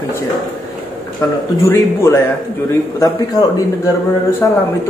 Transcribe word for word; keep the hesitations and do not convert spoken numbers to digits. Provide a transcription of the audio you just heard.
Kalau tujuh ribu lah ya, tujuh ribu. Tapi kalau di negara Brunei Darussalam itu